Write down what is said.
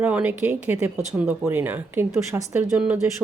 অনেকেই খেতে পছন্দ করি না, কিন্তু স্বাস্থ্যের জন্য যে